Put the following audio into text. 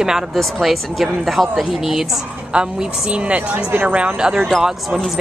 Him out of this place and give him the help that he needs. We've seen that he's been around other dogs when he's